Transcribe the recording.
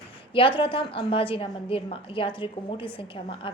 યાત્રાધામ અંબાજીના મંદિરમાં યાત્રિકો મોટી સંખ્યામાં.